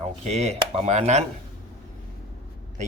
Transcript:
โอเค ประมาณนั้น